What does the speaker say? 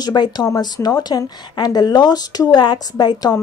By Thomas Norton and the last two acts by Thomas.